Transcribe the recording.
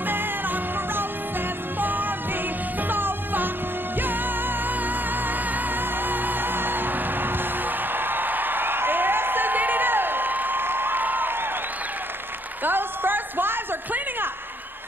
Men are grosses for me, so fuck you. Yes, indeed do. Those first wives are cleaning up.